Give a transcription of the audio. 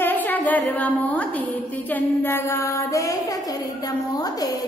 దేశ గర్వమో దీప్తి చెందగా దేశ చరితమో.